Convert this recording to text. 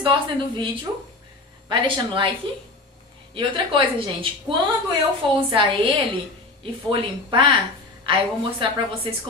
Gostem do vídeo, vai deixando like. E outra coisa, gente, quando eu for usar ele e for limpar, aí eu vou mostrar pra vocês.